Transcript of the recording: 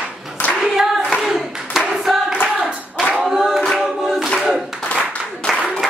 Siyasi tutsakan onurumuzdur.